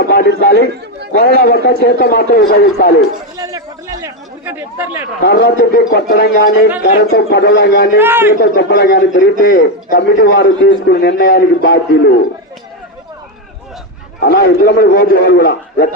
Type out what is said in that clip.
పాటించాలి. కొరడ ఒక్క చేత మాత్రం ఉపయోగించాలి. కర్ర తుట్టి కొట్టడం గాని, కర్రతో పడడం గాని, చేత దొబ్బడం గాని జరిగితే కమిటీ వారు తీసుకున్న నిర్ణయానికి బాధ్యులు. అలా ఇద్దరు పోతు ఎవరు కూడా.